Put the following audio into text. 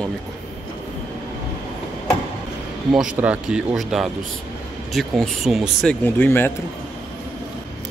Vou mostrar aqui os dados de consumo segundo o Inmetro.